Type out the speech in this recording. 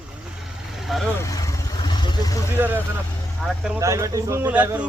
আরো তোকে খুশি আছে না? আরেকটার মতো। ড্রাইভার।